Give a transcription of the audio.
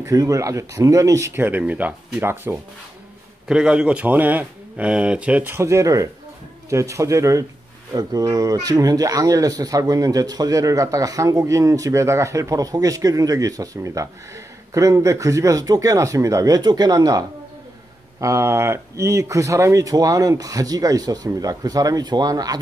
교육을 아주 단단히 시켜야 됩니다. 이 락소. 그래가지고 전에 제 처제를 지금 현재 앙헬레스에 살고 있는 제 처제를 갖다가 한국인 집에다가 헬퍼로 소개시켜 준 적이 있었습니다. 그런데 그 집에서 쫓겨났습니다. 왜 쫓겨났나? 그 사람이 좋아하는 바지가 있었습니다. 그 사람이 좋아하는 아주